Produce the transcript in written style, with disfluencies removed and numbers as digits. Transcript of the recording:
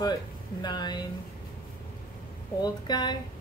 '9" old guy.